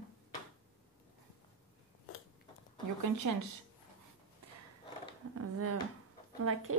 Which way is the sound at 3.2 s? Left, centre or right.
Right.